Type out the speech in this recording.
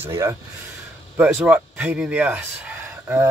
Later, but it's a right pain in the ass.